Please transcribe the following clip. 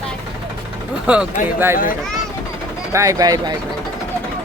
Okay, bye bye bye bye bye bye.